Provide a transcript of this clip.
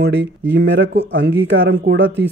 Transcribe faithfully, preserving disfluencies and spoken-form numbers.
మోడీ ఈ మేరకు అంగీకారం కూడా.